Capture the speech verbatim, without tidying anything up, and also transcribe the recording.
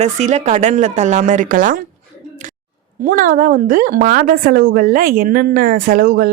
கடைசியில் கடனில் தள்ளாமல் இருக்கலாம். மூணாவதாக வந்து மாத செலவுகளில் என்னென்ன செலவுகள்.